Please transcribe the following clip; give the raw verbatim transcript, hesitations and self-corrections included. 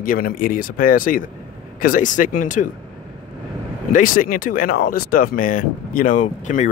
Giving them idiots a pass either, 'cause they sickening too. They sickening too. And all this stuff, man, you know, can be